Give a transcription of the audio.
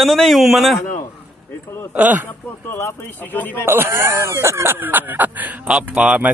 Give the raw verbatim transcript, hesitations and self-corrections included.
Nenhuma, né? Ah, não. Ele falou assim, ah. Apontou lá, falei, o Juninho vem. Rapaz, mas...